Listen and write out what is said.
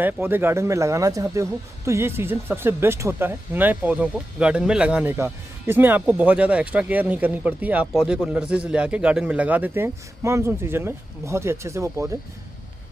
नए पौधे गार्डन में लगाना चाहते हो तो ये सीज़न सबसे बेस्ट होता है नए पौधों को गार्डन में लगाने का। इसमें आपको बहुत ज़्यादा एक्स्ट्रा केयर नहीं करनी पड़ती है। आप पौधे को नर्सरी से ले आके गार्डन में लगा देते हैं, मानसून सीजन में बहुत ही अच्छे से वो पौधे।